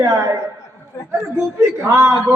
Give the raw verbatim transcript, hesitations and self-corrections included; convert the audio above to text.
आहे. अरे गोपिका. हा.